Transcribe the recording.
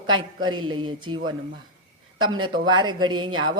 કાંઈક કરી લઈએ જીવનમાં. તમને તો વારે ઘડી અહીંયા આવવા.